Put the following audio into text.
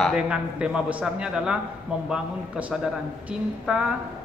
Dengan tema besarnya adalah membangun kesadaran cinta.